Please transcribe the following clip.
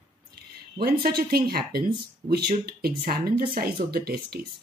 When such a thing happens, we should examine the size of the testes.